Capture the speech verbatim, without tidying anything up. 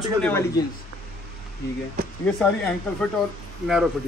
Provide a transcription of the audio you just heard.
होने वाली जीन्स। ठीक है। ये सारी एंकल फिट और नैरो फिट।